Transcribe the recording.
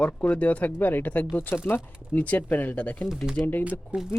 Work করে দেওয়া থাকবে। আর এটা থাকবে হচ্ছে আপনার নিচের প্যানেলটা। দেখেন ডিজাইনটা কিন্তু খুবই